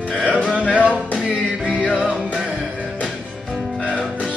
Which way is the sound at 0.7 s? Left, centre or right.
Right.